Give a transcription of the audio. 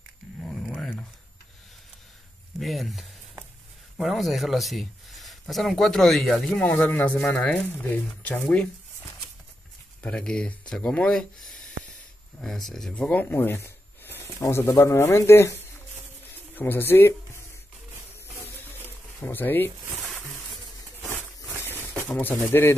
Muy bueno. Bien. Bueno, vamos a dejarlo así. Pasaron 4 días. Dijimos vamos a dar una semana, ¿eh? De changüí. Para que se acomode. Se desenfocó. Muy bien. Vamos a tapar nuevamente. Dejamos así. Vamos ahí. Vamos a meter el